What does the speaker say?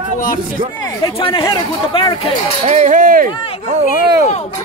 They trying to hit us with the barricade. Hey, hey! Ho, ho!